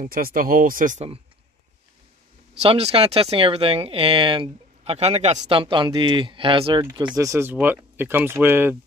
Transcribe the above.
And test the whole system. So I'm just kind of testing everything, and I kind of got stumped on the Hazzerd because this is what it comes with.